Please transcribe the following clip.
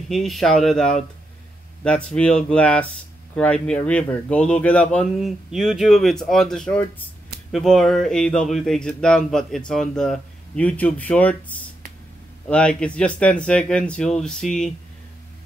He shouted out, "That's real glass, cry me a river." Go look it up on YouTube. It's on the shorts before AEW takes it down, but it's on the YouTube shorts. Like, it's just 10 seconds. You'll see.